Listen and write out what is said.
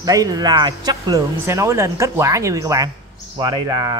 Đây là chất lượng sẽ nói lên kết quả như các bạn. Và đây là.